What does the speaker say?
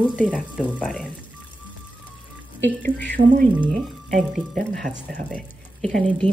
লোতে রাখতেও পারেন। একটু সময় নিয়ে একদিকটা ভাজতে হবে। এখানে ডিম।